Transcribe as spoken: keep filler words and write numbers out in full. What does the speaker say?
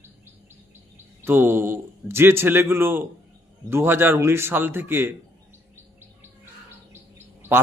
তো যে ছেলেগুলো দু হাজার উনিশ সাল থেকে।